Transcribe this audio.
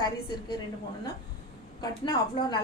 சாரீஸ் இருக்குது ரெண்டு மூணுன்னு. கட்டினா அவ்வளோ நல்லா.